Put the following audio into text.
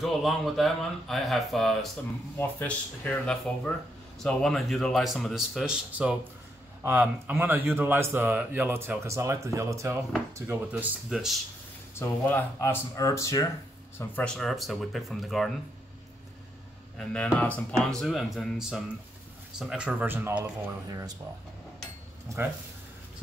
Go along with that one, I have some more fish here left over. So I want to utilize some of this fish. So I'm going to utilize the yellowtail because I like the yellowtail to go with this dish. So what I have some herbs here, some fresh herbs that we picked from the garden. And then I have some ponzu and then some extra virgin olive oil here as well. Okay.